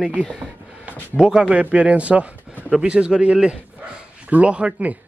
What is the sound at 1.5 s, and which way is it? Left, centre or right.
A man's voice, right.